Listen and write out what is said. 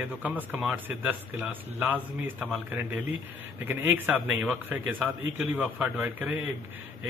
तो कम से कम 8 से 10 गिलास लाजमी इस्तेमाल करें डेली, लेकिन एक साथ नहीं, वक्फे के साथ इक्वली वक्फा डिवाइड करें। एक।